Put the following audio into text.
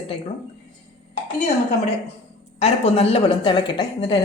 സെറ്റായിക്കോളും. ഇനി നമുക്ക് നമ്മുടെ അരപ്പ് നല്ലപോലെ തിളക്കട്ടെ. എന്നിട്ട്.